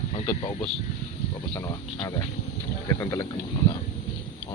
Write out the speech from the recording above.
Hangtod paubos. Paubos na, no. Kita ta lang kamo, ano.